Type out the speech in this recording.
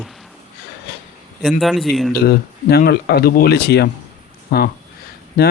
എന്താണ് ചെയ്യേണ്ടത്? ഞങ്ങൾ അതുപോലെ ചെയ്യാം. ആ.